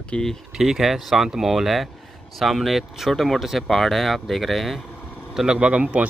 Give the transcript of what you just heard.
कि ठीक है, शांत माहौल है। सामने छोटे मोटे से पहाड़ हैं, आप देख रहे हैं। तो लगभग हम पहुंच।